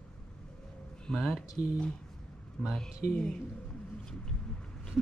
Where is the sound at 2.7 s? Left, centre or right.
Centre.